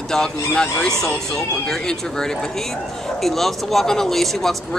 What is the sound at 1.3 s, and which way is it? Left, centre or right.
Speech, centre.